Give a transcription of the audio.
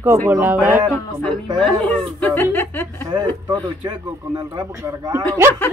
Como la vaca. Como el perro, todo chueco con el rabo cargado.